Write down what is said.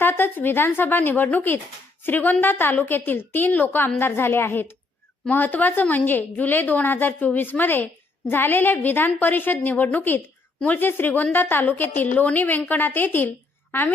अर्थातच विधानसभा निवडणुकीत श्रीगोंदा तालुक्यातील तीन लोक आमदार झाले आहेत. महत्त्वाचं म्हणजे जुलै 2024मध्ये झालेल्या विधान परिषद निवडणुकीत मूळचे श्रीगोंदा तालुक्यातील लोणी व्यंकनाथ येथील.